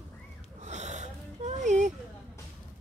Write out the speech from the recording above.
Aí.